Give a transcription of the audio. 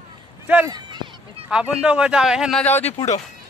चल, आपण दोघं जाऊया, ह्यांना जाऊ दे पुढं.